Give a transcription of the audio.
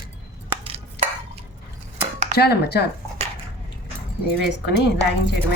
చాలమ్మా చాలు. నెయ్యి వేసుకొని లాగించేయడమే.